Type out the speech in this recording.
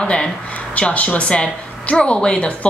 Then, Joshua said, throw away the